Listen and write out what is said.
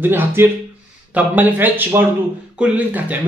الدنيا هتطير. طب ما نفعتش برضو، كل اللي انت هتعمله.